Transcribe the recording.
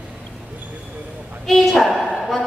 機場。